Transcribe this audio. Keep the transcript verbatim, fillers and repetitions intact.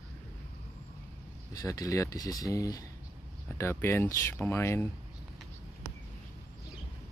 Bisa dilihat di sisi ada bench pemain.